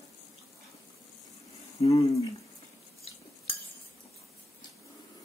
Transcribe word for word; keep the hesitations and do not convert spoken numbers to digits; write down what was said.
Hmm.